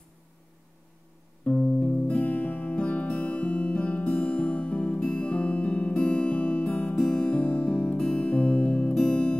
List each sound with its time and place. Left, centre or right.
1.4 s music: centre
7.0 s music: centre